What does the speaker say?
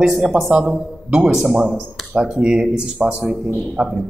Tenha passado 2 semanas, tá, que esse espaço ele abriu.